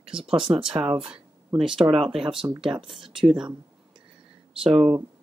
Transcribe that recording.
Because the plus nuts have, when they start out, they have some depth to them. So